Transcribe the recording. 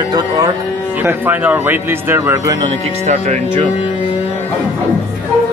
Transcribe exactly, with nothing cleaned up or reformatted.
Dot org. You can find our waitlist there. We're going on a Kickstarter in June.